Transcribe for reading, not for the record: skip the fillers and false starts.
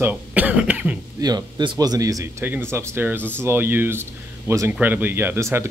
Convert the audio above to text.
So, you know, this wasn't easy. Taking this upstairs, this is all used, was incredibly, yeah, this had to